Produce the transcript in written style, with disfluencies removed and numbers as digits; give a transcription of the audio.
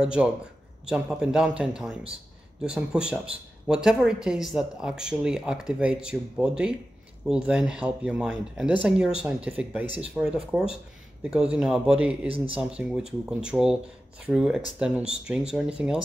A jog, jump up and down 10 times, do some push-ups. Whatever it is that actually activates your body will then help your mind. And there's a neuroscientific basis for it, of course, because, you know, our body isn't something which we control through external strings or anything else.